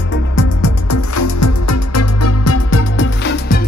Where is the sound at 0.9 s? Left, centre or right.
Left.